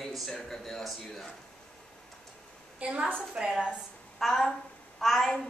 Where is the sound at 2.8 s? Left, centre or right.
Right.